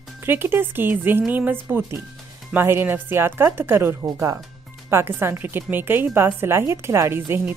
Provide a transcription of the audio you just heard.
Cricketers की ज़हनी मजबूती, माहिर नफ्सियात का तकर्रुर होगा। पाकिस्तान क्रिकेट में कई बासलाहियत खिलाड़ी ज़हनी।